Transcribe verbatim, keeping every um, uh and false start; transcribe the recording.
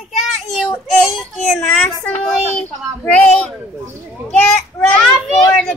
Got you ate in awesomely great. Get ready for the